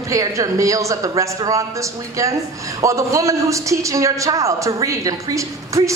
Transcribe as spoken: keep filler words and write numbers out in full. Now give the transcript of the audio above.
Prepared your meals at the restaurant this weekend, or the woman who's teaching your child to read in pre- preschool.